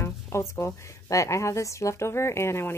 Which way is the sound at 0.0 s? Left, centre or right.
Left.